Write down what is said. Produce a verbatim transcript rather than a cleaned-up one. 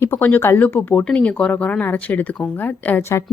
இப்போ கொஞ்சம் கல்லுப்பு போட்டு நீங்கள் கொர கொரன்னு அரைச்சி எடுத்துக்கோங்க. சட்னி.